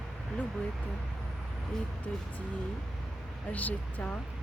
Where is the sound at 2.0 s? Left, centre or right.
Left.